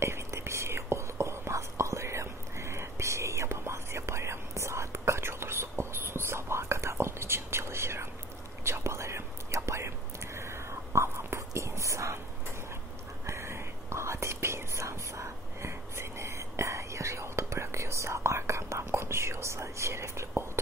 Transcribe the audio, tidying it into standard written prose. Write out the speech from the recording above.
Evinde bir şey olmaz alırım. Bir şey yapamaz yaparım. Saat kaç olursa olsun sabaha kadar onun için çalışırım. Çabalarım, yaparım. Ama bu insan adi bir insansa, seni e, yarı yolda bırakıyorsa, arkandan konuşuyorsa, şerefli olduğu.